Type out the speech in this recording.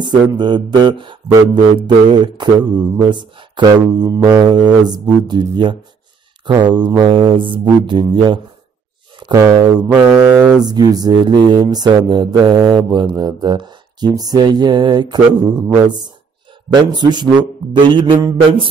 Sana da bana da kalmaz. Kalmaz bu dünya. Kalmaz bu dünya. Kalmaz güzelim sana da bana da kimseye kalmaz. Ben suçlu değilim, ben.